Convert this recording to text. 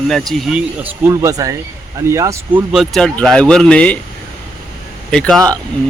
ही school bus आहे आणि या स्कूल बसच्या ड्रायव्हरने एका